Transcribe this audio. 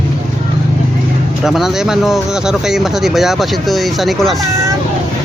Ramanan tayo man no kasano kayo masa ti bayabas ito San Nicolas.